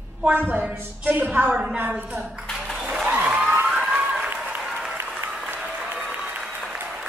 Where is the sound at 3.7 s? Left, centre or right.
Centre.